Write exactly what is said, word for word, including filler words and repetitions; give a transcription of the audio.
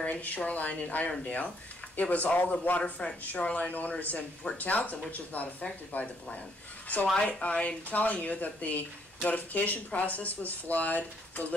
Any shoreline in Irondale. It was all the waterfront shoreline owners in Port Townsend, which is not affected by the plan. So I, I'm telling you that the notification process was flawed, the